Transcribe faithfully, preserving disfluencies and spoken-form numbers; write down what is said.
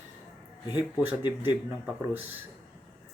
Ihip po sa dibdib ng pakrus.